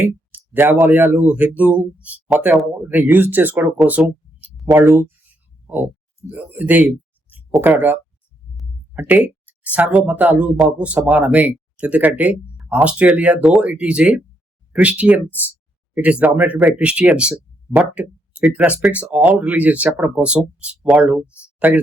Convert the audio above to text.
దేవాలయాలు హిందూ మతం యూజ్ చేసుకోవడం కోసం వాళ్ళు ఇది ఒక అంటే సర్వ మతాలు మాకు సమానమే. ఎందుకంటే Australia, though it is a Christians, it is dominated by Christians, but it respects all religions చెప్పడం కోసం వాళ్ళు తగిన.